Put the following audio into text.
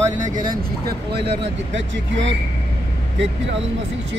Haline gelen şiddet olaylarına dikkat çekiyor. Tedbir alınması için.